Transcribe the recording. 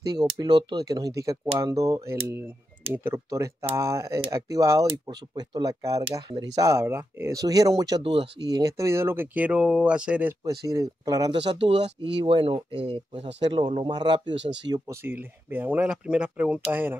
O piloto, que nos indica cuando el interruptor está activado y por supuesto la carga energizada, ¿verdad? Surgieron muchas dudas y en este video lo que quiero hacer es pues ir aclarando esas dudas y bueno, pues hacerlo lo más rápido y sencillo posible. Vean, una de las primeras preguntas era: